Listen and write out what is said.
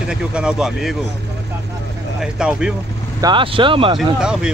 Aqui o canal do amigo. A gente tá ao vivo? Tá, chama. A gente tá ao vivo.